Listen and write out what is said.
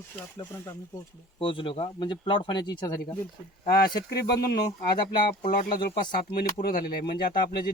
आपल्यापर्यंत आम्ही पोहोचलो. पोहोचलो का? म्हणजे प्लॉट पाहण्याची इच्छा झाली का? बिलकुल. शेतकरी बंधूंनो, आज आपल्या प्लॉटला जवळपास 7 महिने पूर्ण झालेले आहे. म्हणजे आता आपले जे